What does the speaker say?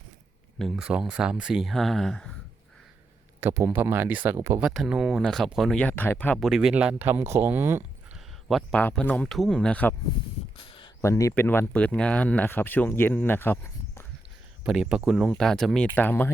1 2 3 4 5กับผมพระมหาดิศักดิ์อุปวัฒโนนะครับขออนุญาตถ่ายภาพบริเวณลานธรรมของวัดป่าพนมทุ่งนะครับ วันนี้เป็นวันเปิดงานนะครับ ช่วงเย็นนะครับพระเดชพระคุณหลวงตาจะเมตตามา